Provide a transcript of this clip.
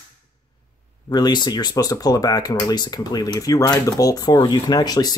release it, you're supposed to pull it back and release it completely. If you ride the bolt forward, you can actually see